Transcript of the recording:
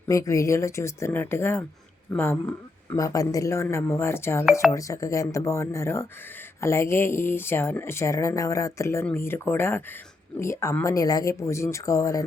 మీకు వీడియోలో చూస్తున్నట్టుగా మా పందిరిలో ఉన్న అమ్మవారు చాలా చూడచక్కగా ఎంత బాగున్నారో, అలాగే ఈ శరన్నవరాత్రుల్లో మీరు కూడా ఈ అమ్మని ఇలాగే పూజించుకోవాలని.